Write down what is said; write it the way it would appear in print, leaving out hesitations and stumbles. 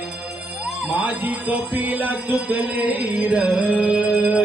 माझी कपिला चुकले र.